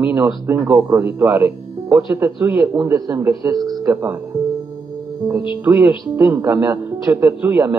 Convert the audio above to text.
Mine o stâncă ocrotitoare, o cetățuie unde să-mi găsesc scăparea. Căci Tu ești stânca mea, cetățuia mea.